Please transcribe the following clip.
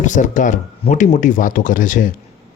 સરકાર મોટી મોટી વાતો કરે છે.